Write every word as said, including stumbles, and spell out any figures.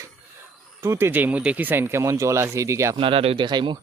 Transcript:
টুতে যাইমু, দেখি চাইন কেমন জল আছে এদিকে, আপনারাও দেখাইমু।